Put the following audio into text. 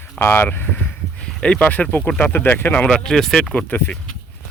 আর এই পাশের পুকুরটাতে দেখেন আমরা ট্রে সেট করতেছি।